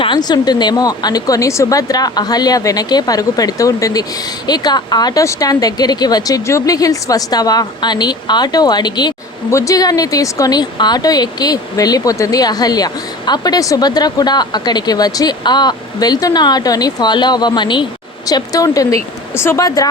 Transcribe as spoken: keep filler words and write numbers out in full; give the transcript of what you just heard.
Chance ఉంటుందేమో అనుకొని సుభద్ర అహల్య వెనకే పరుగు పెడుతూ ఉంటుంది. ఇక ఆటో స్టాండ్ దగ్గరికి వచ్చి జూబ్లీ హిల్స్ వస్తావా అని ఆటో అడిగి బుజ్జిగాన్ని తీసుకొని ఆటో ఎక్కి వెళ్ళిపోతుంది అహల్య. అప్పుడే సుభద్ర కూడా అక్కడికి వచ్చి ఆ వెళ్తున్న ఆటోని ఫాలో అవ్వమని చెప్తూ ఉంటుంది. సుభద్ర.